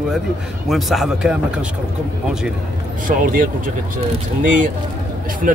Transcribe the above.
وهذه. المهم الصحافة كاملة كنشكركم en général. الشعور ديالك وانت كتغني، شفنا.